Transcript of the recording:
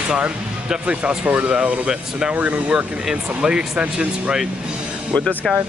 Time. Definitely fast forward to that a little bit. So now we're gonna be working in some leg extensions, right, with this guy.